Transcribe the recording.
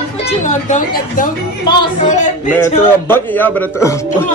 What you gonna dunk fall so that bitch? Man, throw a bucket. Y'all better throw a bucket.